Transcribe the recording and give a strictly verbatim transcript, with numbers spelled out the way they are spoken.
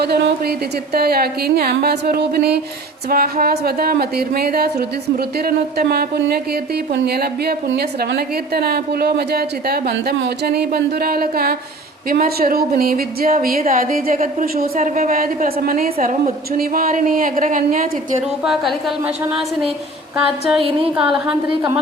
ప్రీతి చిత్త యాకిన్యాంబా స్వరూపిణి స్వాహా స్వదా మతిర్మేధ శృతి స్మృతిరనుత్తమ పుణ్యకీర్తి పుణ్యలభ్య పుణ్యశ్రవణ కీర్తన పులోమజాచిత బంధమోచని బంధురాలక విమర్శ రూపిణి విద్య వేదాది జగత్పురుషు సర్వవ్యాధి ప్రశమని సర్వముచ్చు నివారిణి అగ్రగణ్య చిత్యరూప కలికల్మషనాశిని కాత్యాయిని కాళహాంత్రి కమల.